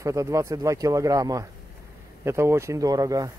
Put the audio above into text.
Это 22 килограмма. Это очень дорого.